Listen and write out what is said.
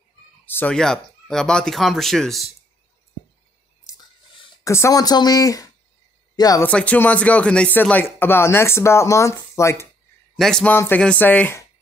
So yeah, like about the Converse shoes. Cause someone told me, yeah, it's like 2 months ago, and they said like about next month, like next month they're gonna say.